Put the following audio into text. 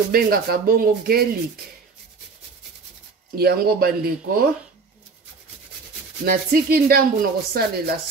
Tobengaka bongo garlic. Yango bandeko, natiki ndambu na kosalela.